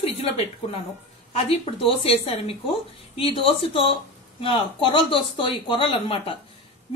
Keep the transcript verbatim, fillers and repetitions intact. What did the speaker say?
ఫ్రిడ్జ్లో పెట్టుకున్నాను. అది ఇప్పుడు దోశ వేసాను మీకు. ఈ దోశతో, కొర్రల దోశతో, ఈ కొర్రలు అనమాట.